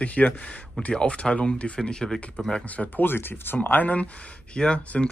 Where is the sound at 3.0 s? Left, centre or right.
Left.